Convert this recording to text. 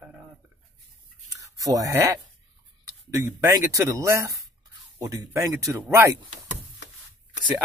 For a hat, do you bang it to the left or do you bang it to the right? See,